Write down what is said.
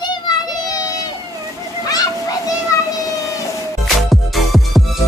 Happy Diwali!